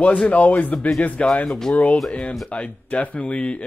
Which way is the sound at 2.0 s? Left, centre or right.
Left.